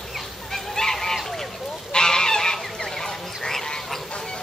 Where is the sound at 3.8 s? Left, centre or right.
Centre.